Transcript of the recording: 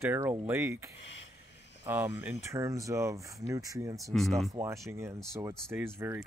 Sterile lake in terms of nutrients and stuff washing in, so it stays very